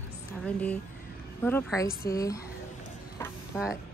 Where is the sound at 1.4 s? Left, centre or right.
Centre.